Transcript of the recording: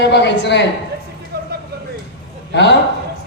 बघायचं नाही. हा.